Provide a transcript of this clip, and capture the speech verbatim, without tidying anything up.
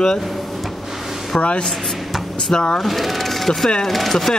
Press start. The fan, the fan.